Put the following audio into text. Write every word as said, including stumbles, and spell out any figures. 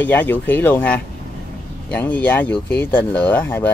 Giá vũ khí luôn ha, gắn với giá vũ khí tên lửa hai bên.